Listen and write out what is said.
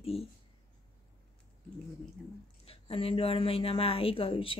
હતી અને 1.5 મહિનામાં આવી ગયું છે.